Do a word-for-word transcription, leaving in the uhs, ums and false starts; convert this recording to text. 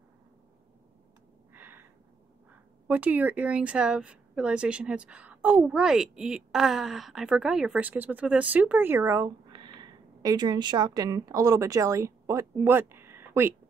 What do your earrings have? Realization hits. Oh, right. You, uh, I forgot your first kiss was with a superhero. Adrian shocked and a little bit jelly. What? What? Wait.